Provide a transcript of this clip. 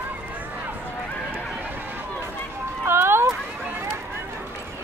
Og.